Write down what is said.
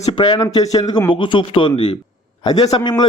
ప్రయాణం చేసేందుకు మొగ్గు చూపుతోంది. అదే సమయంలో